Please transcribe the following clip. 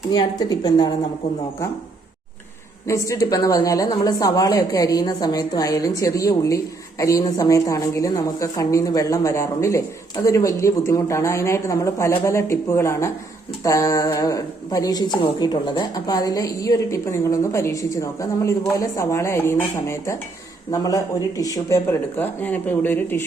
ഇനി അടുത്ത ടിപ്പ് എന്താണെന്ന് നമുക്കൊന്ന് നോക്കാം. നെക്സ്റ്റ് ടിപ്പ് എന്ന് പറഞ്ഞാൽ നമ്മൾ സവാളയൊക്കെ അരിയുന്ന സമയത്തായാലും ചെറിയ ഉള്ളി അരിയുന്ന സമയത്താണെങ്കിലും നമുക്ക് കണ്ണിൽ നിന്ന് വെള്ളം വരാറുണ്ടല്ലേ? അതൊരു വലിയ ബുദ്ധിമുട്ടാണ്. അതിനായിട്ട് നമ്മൾ പല പല ടിപ്പുകളാണ് പരീക്ഷിച്ച് നോക്കിയിട്ടുള്ളത്. അപ്പോൾ അതിൽ ഈ ഒരു ടിപ്പ് നിങ്ങളൊന്ന് പരീക്ഷിച്ച് നോക്കുക. നമ്മൾ ഇതുപോലെ സവാള അരിയുന്ന സമയത്ത് നമ്മൾ ഒരു ടിഷ്യൂ പേപ്പർ എടുക്കുക. ഞാനിപ്പോൾ ഇവിടെ ഒരു ടിഷ്യൂ